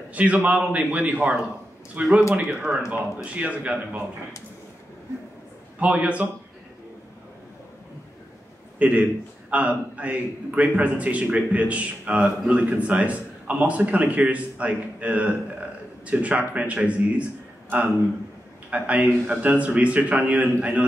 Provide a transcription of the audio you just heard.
She's a model named Winnie Harlow. So we really want to get her involved, but she hasn't gotten involved yet. Paul, you have something? Hey, Dave. Great presentation, great pitch, really concise. I'm also kind of curious, like, to attract franchisees. I've done some research on you, and I know